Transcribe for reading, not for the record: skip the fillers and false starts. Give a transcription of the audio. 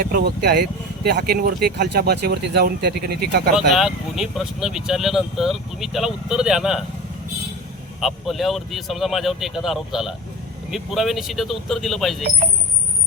प्रवक्ते आहेत ते हाकेंवरती खालच्या भाषेवरती जाऊन त्या ठिकाणी टीका करतायत. बघा, कोणी प्रश्न विचारल्यानंतर तुम्ही त्याला उत्तर द्या ना. आपल्यावरती समजा माझ्यावरती एखादा आरोप झाला, मी पुराव्यानिशी त्याचं उत्तर दिलं पाहिजे.